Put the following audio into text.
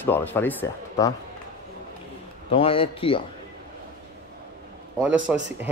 Dólares, falei certo, tá? Então é aqui, ó. Olha só esse.